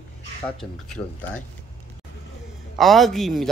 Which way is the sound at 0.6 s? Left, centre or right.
Centre.